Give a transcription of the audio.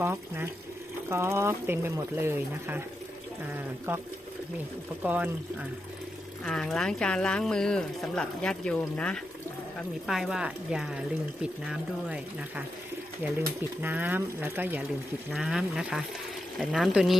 ก๊อกนะ ก๊อกเต็มไปหมดเลยนะคะ ก๊อกมีอุปกรณ์ อ่างล้างจานล้างมือสำหรับญาติโยมนะ ก็มีป้ายว่าอย่าลืมปิดน้ำด้วยนะคะ อย่าลืมปิดน้ำแล้วก็อย่าลืมปิดน้ำนะคะแต่น้ำตัวนี้